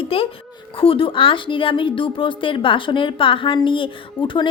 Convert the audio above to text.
খুদু আঁশ নিরামিষ দুপ্রস্তের বাসনের পাহাড় নিয়ে উঠোনে।